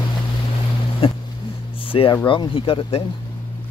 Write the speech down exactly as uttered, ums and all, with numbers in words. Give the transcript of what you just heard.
See how wrong he got it then?